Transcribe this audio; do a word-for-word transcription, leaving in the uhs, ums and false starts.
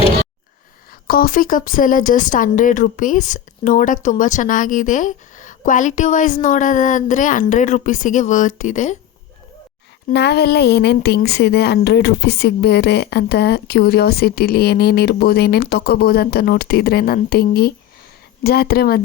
Coffee cups ಎಲ್ಲ just hundred rupees. ನೋಡೋಕೆ ತುಂಬ ಚೆನ್ನಾಗಿದೆ. ಕ್ವಾಲಿಟಿ ವೈಸ್ ನೋಡೋದಾದರೆ ಹಂಡ್ರೆಡ್ ರುಪೀಸಿಗೆ ವರ್ತ್ ಇದೆ. ನಾವೆಲ್ಲ ಏನೇನು ಥಿಂಗ್ಸ್ ಇದೆ ಹಂಡ್ರೆಡ್ ರುಪೀಸಿಗೆ ಬೇರೆ ಅಂತ ಕ್ಯೂರಿಯಾಸಿಟಿಲಿ ಏನೇನು ಇರ್ಬೋದು, ಏನೇನು ತೊಗೋಬೋದು ಅಂತ ನೋಡ್ತಿದ್ರೆ ನನ್ನ ತಂಗಿ ಜಾತ್ರೆ ಮಧ್ಯೆ.